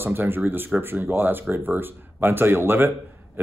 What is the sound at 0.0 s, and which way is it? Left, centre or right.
Speech, right.